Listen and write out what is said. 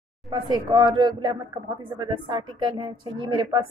पास एक और गुल अहमद का बहुत ही ज़बरदस्त आर्टिकल है। अच्छा, ये मेरे पास।